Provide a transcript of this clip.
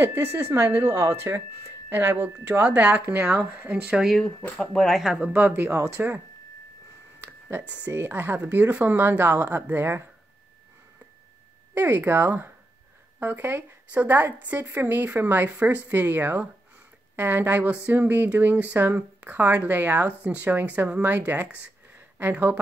This is my little altar, and I will draw back now and show you what I have above the altar. Let's see, I have a beautiful mandala up there. There you go. Okay, so that's it for me for my first video, and I will soon be doing some card layouts and showing some of my decks, and hope